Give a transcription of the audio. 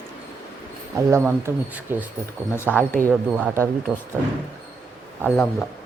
అల్లం అంతా మిక్సీకి వేసి పెట్టుకున్నా. సాల్ట్ వేయొద్దు, వాటర్ గిట్ట వస్తుంది అల్లంలో.